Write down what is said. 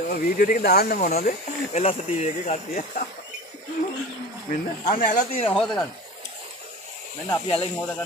Video ටික දාන්න මොනවද? වෙල්ලස්ස ටීවී එකේ කට්ටිය. මෙන්න අන්න ඇල තියෙනවා හොද ගන්න. මෙන්න අපි ඇලෙන් හොද ගන්න.